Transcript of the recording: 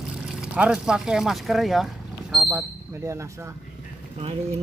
Harus pakai masker ya, sahabat Media Nasa. Nah, ini.